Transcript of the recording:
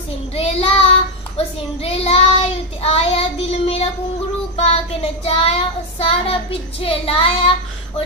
Cinderella, ओ Cinderella, उते आया, दिल मेरा घुंघरू पा के नचाया, ओ सारा पिच्छे लाया। ओ।